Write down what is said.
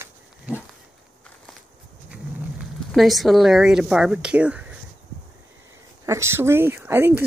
Nice little area to barbecue. Actually, I think this